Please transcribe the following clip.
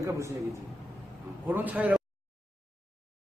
무슨 얘기지? 그런 차이라고.